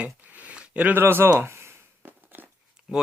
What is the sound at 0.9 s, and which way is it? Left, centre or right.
Speech, right.